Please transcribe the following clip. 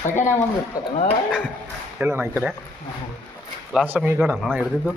ಎಲ್ಲಣ್ಣ ಈ ಕಡೆ? Last time ಈ ಗಾರ್ಡನ್ ಅಣ್ಣ ಹಿಡ್ದಿದ್ದು.